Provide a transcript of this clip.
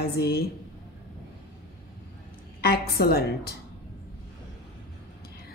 Gì? Excellent.